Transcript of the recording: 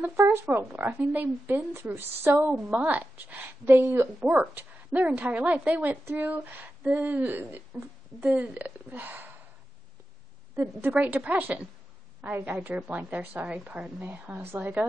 The First World War. I mean, they've been through so much. They worked their entire life. They went through the Great Depression. I drew a blank there, sorry, pardon me. I was like,